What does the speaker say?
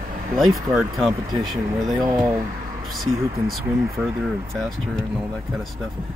Lifeguard competition where they all see who can swim further and faster and all that kind of stuff.